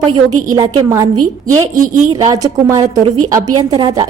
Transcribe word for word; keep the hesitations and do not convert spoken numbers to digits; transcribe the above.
ಲೋಕೋಪಯೋಗಿ ಇಲಾಖೆ ಮಾನ್ವಿ ಎಇಇ ರಾಜಕುಮಾರ ತೊರವಿ, ಅಭಿಯಂತರಾದ.